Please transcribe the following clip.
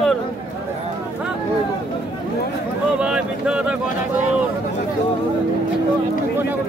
ও ভাই, মিথ্যা কথা কয় না গো।